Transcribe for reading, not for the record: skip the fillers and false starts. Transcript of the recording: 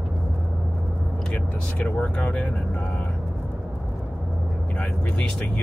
We'll get a workout in, and you know, I released a